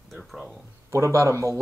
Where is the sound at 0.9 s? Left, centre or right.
Right.